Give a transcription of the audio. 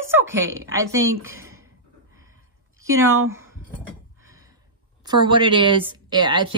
It's okay. I think, you know, for what it is, I think.